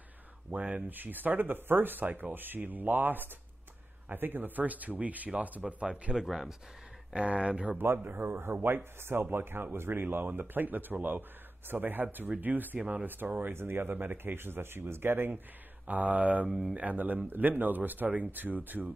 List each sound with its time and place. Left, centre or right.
0.5 s speech: right
0.8 s speech: right
6.1 s speech: centre
7.1 s speech: right
7.7 s speech: right
12.7 s speech: right
13.0 s speech: right
15.9 s speech: right
16.4 s speech: centre
16.7 s speech: right